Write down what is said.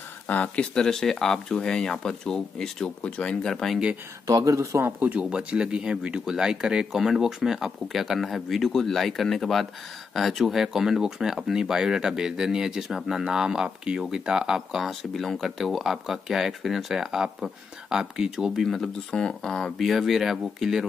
किस तरह से आप जो है यहाँ पर इस जॉब को ज्वाइन कर पाएंगे। तो अगर दोस्तों आपको जॉब अच्छी लगी है, वीडियो को लाइक करें। कमेंट बॉक्स में आपको क्या करना है, वीडियो को लाइक करने के बाद जो है कमेंट बॉक्स में अपनी बायोडाटा भेज देनी है, जिसमें अपना नाम, आपकी योग्यता, आप कहाँ से बिलोंग करते हो, आपका क्या एक्सपीरियंस है, आपकी जो भी मतलब दोस्तों बिहेवियर है वो क्लियर।